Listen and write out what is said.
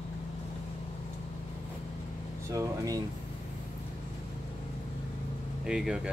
So, I mean, there you go, guys.